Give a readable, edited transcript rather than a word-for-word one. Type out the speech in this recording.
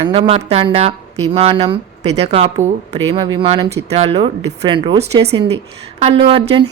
రంగమార్తాండ, విమానం, పెదకాపు, ప్రేమ విమానం చిత్రాల్లో డిఫరెంట్ రోల్స్ చేసింది. అల్లు అర్జున్.